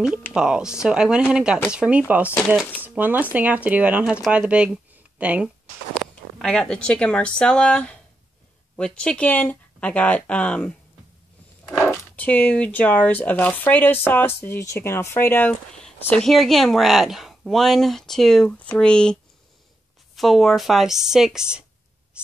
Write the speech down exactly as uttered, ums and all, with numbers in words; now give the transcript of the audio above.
Meatballs. So I went ahead and got this for meatballs. So that's one less thing I have to do. I don't have to buy the big thing. I got the chicken marsala with chicken. I got um, two jars of Alfredo sauce to do chicken Alfredo. So here again, we're at one, two, three, four, five, six,